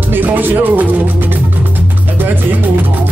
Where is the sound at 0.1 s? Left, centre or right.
Right.